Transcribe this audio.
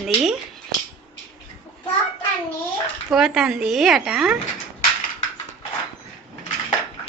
పోతుంది అట.